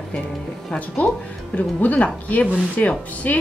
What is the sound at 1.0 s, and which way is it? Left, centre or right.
Speech, left.